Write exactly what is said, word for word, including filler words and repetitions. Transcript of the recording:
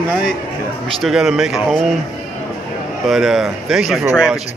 Night. Yeah. We still gotta make it home. But uh, thank you like for watching.